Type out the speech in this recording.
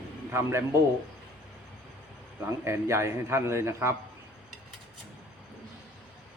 ทำแลมโบ้ หลังแอ่นใหญ่ให้ท่านเลยนะครับ